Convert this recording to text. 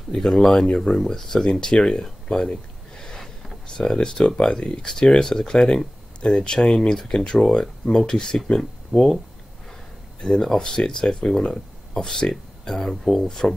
You're going to line your room with, so the interior lining. So let's do it by the exterior, so the cladding, and then chain means we can draw a multi-segment wall, and then the offset, so if we want to offset our wall from